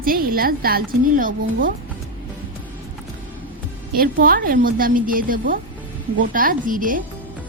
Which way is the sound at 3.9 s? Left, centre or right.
Right.